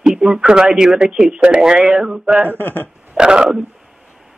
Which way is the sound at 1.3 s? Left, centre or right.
Right.